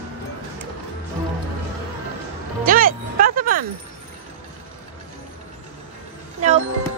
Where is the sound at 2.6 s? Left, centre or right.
Right.